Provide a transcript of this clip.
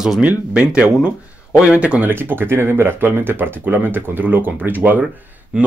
2000, 20-1. Obviamente con el equipo que tiene Denver actualmente, particularmente con Drew Lock, con Bridgewater, no.